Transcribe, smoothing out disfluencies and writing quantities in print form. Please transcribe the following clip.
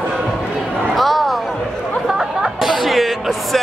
Oh. Shit, a